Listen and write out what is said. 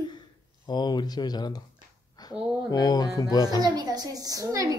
우리 시온이 잘한다. 오, 오, 그건 뭐야, 방금. 손잡이가 손잡이.